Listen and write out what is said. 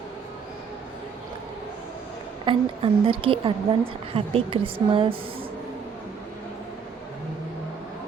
And అందరికీ advance happy Christmas.